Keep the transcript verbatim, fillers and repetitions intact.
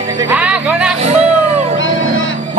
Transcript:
Ah, gon aku.